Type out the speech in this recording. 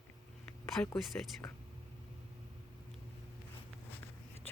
밟고 있어요 지금.